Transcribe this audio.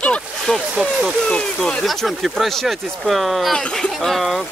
Стоп, стоп, стоп, стоп, стоп, стоп. Девчонки, прощайтесь.